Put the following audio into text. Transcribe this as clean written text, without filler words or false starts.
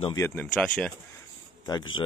W jednym czasie. Także.